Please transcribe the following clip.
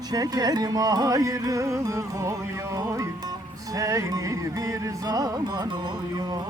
Çekerim ayrılık oy oy, seni bir zaman oy oy.